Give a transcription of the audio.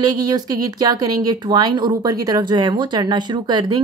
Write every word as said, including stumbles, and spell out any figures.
ये उसके गिर्द क्या करेंगे, ट्वाइन, और ऊपर की तरफ जो है वो चढ़ना शुरू कर देंगे।